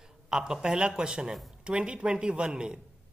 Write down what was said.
आपका पहला क्वेश्चन है, 2021 में।